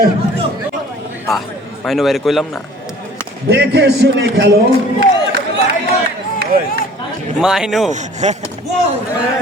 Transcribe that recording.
আহ, মাইনু বাইরে কইলাম না। দেখে শুনে খেলো। মাইনু।